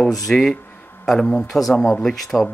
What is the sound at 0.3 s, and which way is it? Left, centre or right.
Speech, centre.